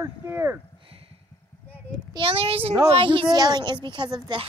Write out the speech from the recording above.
First gear. The only reason why he's yelling is because of the